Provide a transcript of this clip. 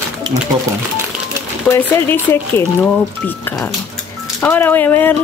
Un poco. Pues él dice que no pica. Ahora voy a ver.